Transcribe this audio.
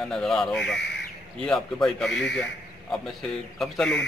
नज़र आ रहा होगा। ये आपके भाई का विलेज है। आप में से काफ़ी सारे लोग।